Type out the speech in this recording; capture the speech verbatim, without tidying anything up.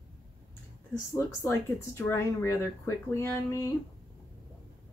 This looks like it's drying rather quickly on me.